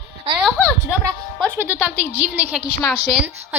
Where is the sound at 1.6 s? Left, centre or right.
Right.